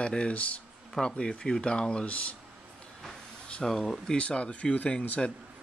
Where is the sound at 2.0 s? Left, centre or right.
Left.